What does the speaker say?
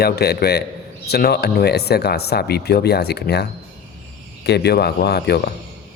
ရောက်တဲ့အတွက်ကျွန်တော်အနွယ်အဆက်ကစပြီးပြောပြစီခင်ဗျာ။ကဲပြောပါကွာပြောပါ။